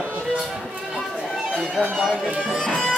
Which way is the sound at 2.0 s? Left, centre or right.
Centre.